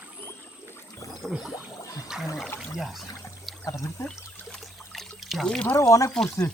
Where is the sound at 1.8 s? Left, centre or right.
Left.